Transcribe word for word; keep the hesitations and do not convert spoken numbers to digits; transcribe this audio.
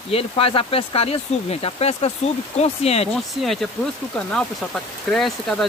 E ele faz a pescaria sub, gente. A pesca sub consciente. Consciente. É por isso que o canal, pessoal, tá, cresce cada